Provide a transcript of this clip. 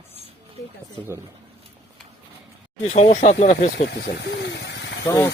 ঠিক আছে। কি সমস্যা আপনারা ফেস করতেছেন?